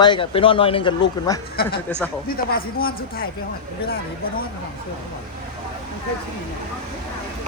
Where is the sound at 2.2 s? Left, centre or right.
Left.